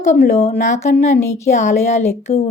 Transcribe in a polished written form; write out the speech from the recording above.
లోకంలో నాకన్నా నీకే ఆలయాలు ఎక్కువ.